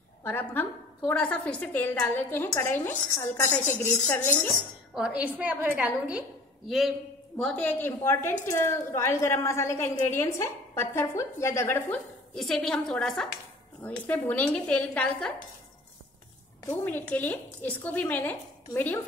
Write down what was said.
और अब हम थोड़ा सा फिर से तेल डाल लेते हैं कढ़ाई में, हल्का सा इसे ग्रीस कर लेंगे। और इसमें अब मैं डालूंगी, ये बहुत ही एक इम्पॉर्टेंट रॉयल गरम मसाले का इंग्रेडिएंट्स है, पत्थर फूल या दगड़ फूल। इसे भी हम थोड़ा सा इसमें भूनेंगे तेल डालकर 2 मिनट के लिए। इसको भी मैंने मीडियम